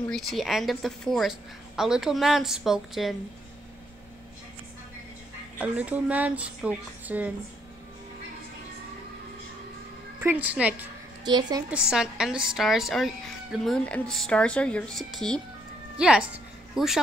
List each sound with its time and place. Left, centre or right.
0.1 s a woman's voice: centre
5.6 s a woman's voice: centre
10.1 s a woman's voice: centre
11.2 s a woman's voice: centre
11.7 s a woman's voice: centre